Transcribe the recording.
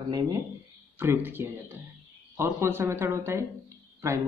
करने में प्रयुक्त किया जाता है। और कौन सा मेथड होता है?